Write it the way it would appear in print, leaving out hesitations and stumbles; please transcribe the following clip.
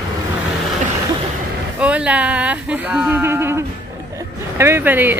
Hola. Hola. Everybody